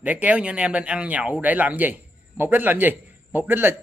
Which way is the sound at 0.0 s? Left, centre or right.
Right.